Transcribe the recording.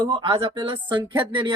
हो, आज आपल्याला संख्याज्ञान.